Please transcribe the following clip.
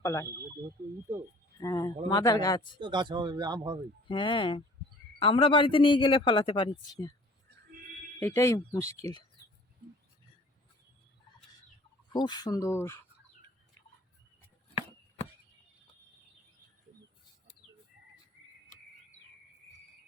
ফলায়। যেহেতু ই তো হ্যাঁ, মাদার গাছ। তো গাছ হবে, আম হবে। হ্যাঁ, আমরা বাড়িতে নিয়ে গেলে ফলাতে পারছি না, এটাই মুশকিল। খুব সুন্দর।